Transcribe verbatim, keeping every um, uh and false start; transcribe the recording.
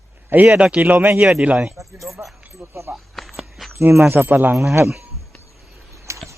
ไอ้เหี้ยดอกกิโลแม่เหี้ยดีหรอนี่ นี่มาสับปะหลังนะครับ